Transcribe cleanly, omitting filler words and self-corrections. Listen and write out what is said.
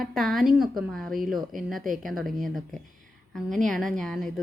Tanning ഒക്കെ മാറിയല്ലോ എണ്ണ തേക്കാൻ തുടങ്ങിയതൊക്കെ. അങ്ങനെയാണ് ഞാനിത്.